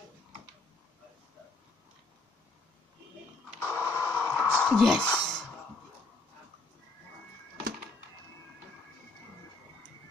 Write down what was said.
Yes.